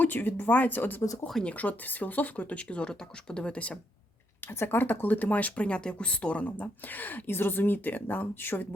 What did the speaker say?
Відбувається от закохані, якщо от з філософської точки зору також подивитися. Це карта, коли ти маєш прийняти якусь сторону, да, і зрозуміти, да, що відбувається.